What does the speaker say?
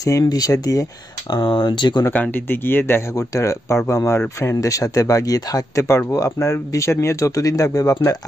Same visa দিয়ে যে কোনো কান্ট্রিতে গিয়ে দেখা করতে পারবো আমার ফ্রেন্ডদের সাথে বা গিয়ে থাকতে পারবো। আপনার ভিসার মেয়াদ যতদিন থাকবে বা আপনার